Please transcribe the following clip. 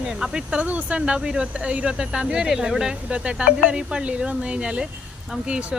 അപ്പൊ ഇത്ര ദിവസം ഉണ്ടാവും. 28-ാം തീയതി വരെയല്ലേ ഇവിടെ? 28-ാം തീയതി വരെ ഈ പള്ളിയിൽ വന്നു കഴിഞ്ഞാൽ നമുക്ക് ഈശോ.